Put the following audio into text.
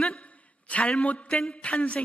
잘못된 탄생.